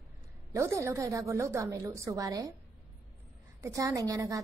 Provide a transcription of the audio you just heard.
လုပ်သင့်လုပ်ထိုက်တာကိုလုပ်သွားမယ်လို့ဆိုပါတယ်။တခြားနိုင်ငံတကာ